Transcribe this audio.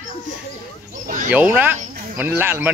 Vụ đó mình.